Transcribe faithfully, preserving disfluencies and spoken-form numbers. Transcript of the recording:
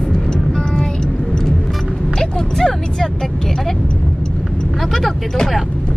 はーい。え、こっちは道やったっけ？あれ、マクドってどこや？